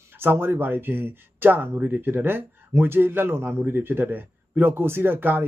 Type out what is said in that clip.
စာမေးပွဲတွေဘာတွေဖြစ်ရင်ကျတာမျိုးလေးတွေဖြစ်တတ်တယ်။ငွေကြေးလက်လွန်တာမျိုးလေးတွေဖြစ်တတ်တယ်။ပြီးတော့ကိုယ်စီးတဲ့ကားတွေ